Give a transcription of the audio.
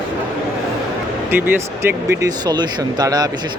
TBS take BD solution, তারা বিশেষ।